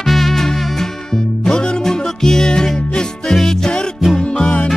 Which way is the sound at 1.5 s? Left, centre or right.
Centre.